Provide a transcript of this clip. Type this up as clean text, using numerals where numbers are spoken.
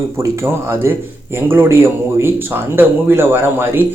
பிடிக்கும். அது எங்களுடைய மூவி. ஸோ அந்த மூவியில் வர மாதிரி.